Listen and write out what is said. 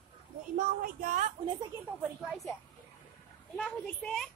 ꯑꯗꯣ ꯏꯃꯥ ꯍꯣꯏꯒ ꯎꯅꯖꯒꯦ ꯇꯧꯕꯅꯤꯀꯣ ꯑꯩꯁꯦ꯫ ꯏꯃꯥ, ꯍꯧꯖꯤꯛꯁꯦ꯫